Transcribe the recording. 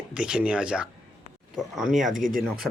দেখে নেওয়া যাক। তো আমি আজকে যে নকশা।